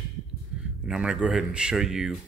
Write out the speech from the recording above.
And I'm going to go ahead and show you